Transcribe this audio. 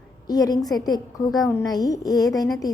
Ear rings అయితే ఎక్కువగా ఉన్నాయి. ఏదైనా.